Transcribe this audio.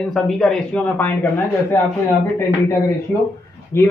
इन सभी का रेशियो हमें फाइंड करना है। जैसे आपको यहाँ पे टेन थीटा का रेशियो।